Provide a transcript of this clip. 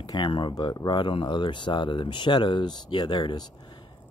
Camera, but right on the other side of them shadows, yeah, there it is.